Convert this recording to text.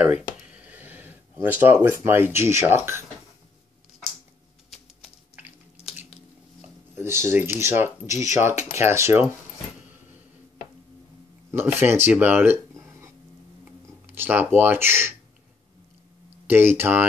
I'm going to start with my G-Shock. This is a G-Shock Casio. Nothing fancy about it. Stopwatch, daytime.